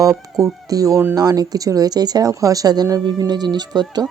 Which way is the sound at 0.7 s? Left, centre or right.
Right.